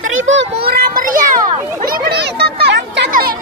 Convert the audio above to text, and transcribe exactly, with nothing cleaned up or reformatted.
Seribu murah meriah. Beli beli, yang cantik.